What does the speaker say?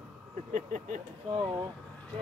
Ciao.